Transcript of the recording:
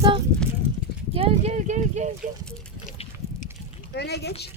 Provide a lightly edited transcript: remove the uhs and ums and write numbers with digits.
Gel gel gel gel gel. Öne geç.